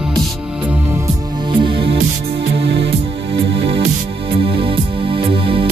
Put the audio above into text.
(no speech)